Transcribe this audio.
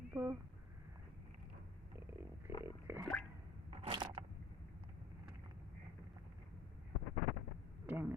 ট্যাংরা।